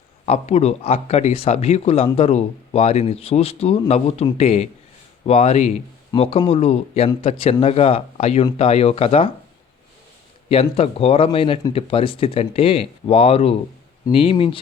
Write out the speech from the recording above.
అప్పుడు అక్కడి సభికులందరూ వారిని చూస్తూ నవ్వుతుంటే వారి ముఖములు ఎంత చిన్నగా అయ్యుంటాయో కదా. ఎంత ఘోరమైనటువంటి పరిస్థితి అంటే వారు నియమించిన.